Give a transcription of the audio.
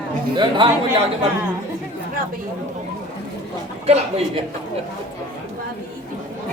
เดินทางมาจากจังหวัด กระบี่ กระบี่